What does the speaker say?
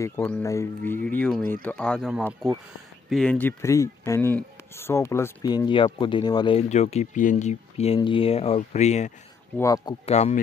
एक और नई वीडियो में। तो आज हम आपको PNG free यानी 100 प्लस PNG आपको देने वाले हैं, जो कि PNG है और फ्री है। वो आपको क्या।